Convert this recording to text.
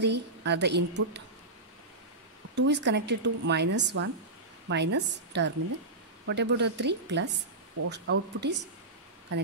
3 are the input. 2 is connected to -1, minus terminal. What about the 3? Plus. Output is connected.